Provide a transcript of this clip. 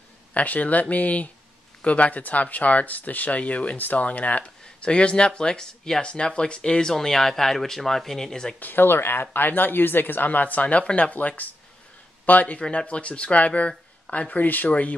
Actually, let me go back to TopCharts to show you installing an app. So here's Netflix. Yes, Netflix is on the iPad, which in my opinion is a killer app. I have not used it because I'm not signed up for Netflix. But if you're a Netflix subscriber, I'm pretty sure you